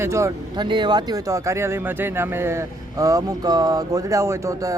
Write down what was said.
જો ઠંડી વાતી હોય તો કાર્યાલયમાં જઈને અમે અમુક ગોદડા હોય તો.